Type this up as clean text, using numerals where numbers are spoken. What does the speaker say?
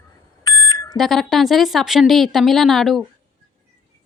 The correct answer is option D, Tamil Nadu.